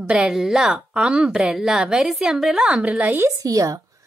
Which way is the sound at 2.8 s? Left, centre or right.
Right.